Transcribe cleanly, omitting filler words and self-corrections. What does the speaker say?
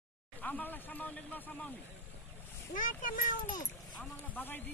आमालाई समाउने कि नसमाउने? नसमाउने। आमालाई बधाई।